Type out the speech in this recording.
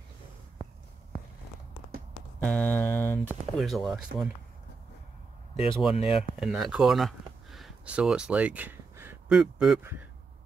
And where's the last one? There's one there in that corner. So it's like boop boop.